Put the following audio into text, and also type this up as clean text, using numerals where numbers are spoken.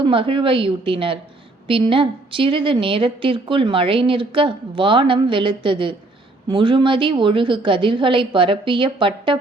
மகிழ்வையூட்டினர். பின்னர் சிறிது நேரத்திற்குள் மழை நிற்க வானம் வெளுத்தது. முழுமதி ஒழுகு கதிர்களைப் பரப்பிய பட்ட.